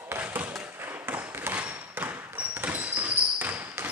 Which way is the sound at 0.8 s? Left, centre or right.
Right.